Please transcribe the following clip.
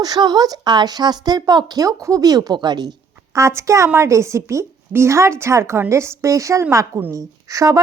সহজ আর স্বাস্থ্যের পক্ষেও খুবই উপকারী। আজকে আমার রেসিপি বিহার ঝাড়খণ্ডের স্পেশাল মাকুনি। সবার।